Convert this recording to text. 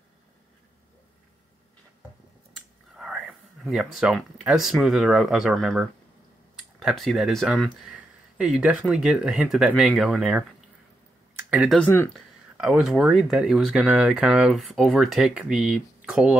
Alright. Yep, so as smooth as I remember. Pepsi, that is. Yeah, you definitely get a hint of that mango in there. And it doesn't... I was worried that it was going to kind of overtake the cola.